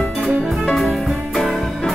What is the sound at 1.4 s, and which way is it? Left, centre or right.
Music, centre.